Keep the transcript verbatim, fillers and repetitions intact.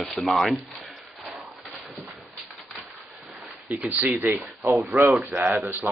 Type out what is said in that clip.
Of the mine. You can see the old road there that's long.